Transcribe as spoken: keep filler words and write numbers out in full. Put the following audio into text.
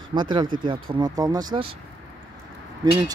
Material ketyapti, hurmatli obunachilar. Menimcha.